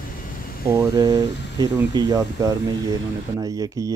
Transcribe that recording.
और फिर उनकी यादगार में ये इन्होंने बनाई है कि ये।